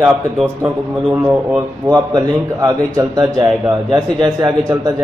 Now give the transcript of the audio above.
आपके दोस्तों को मालूम हो और वो आपका लिंक आगे चलता जाएगा। जैसे जैसे आगे चलता जाएगा।